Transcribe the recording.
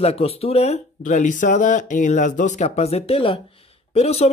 La costura realizada en las dos capas de tela, pero sobre